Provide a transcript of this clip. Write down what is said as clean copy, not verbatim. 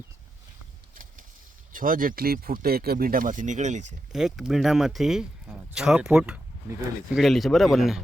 6 જેટલી ફૂટ એક ભીંડામાંથી નીકળેલી છે. એક ભીંડામાંથી 6 ફૂટ નીકળેલી છે. નીકળેલી છે, બરાબર ને?